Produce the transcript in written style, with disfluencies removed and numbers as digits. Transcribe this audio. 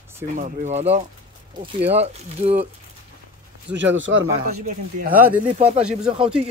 Style marbré voilà، وفيها deux زوج هادو صغار معاها. هذه اللي partager بزاف خوتي.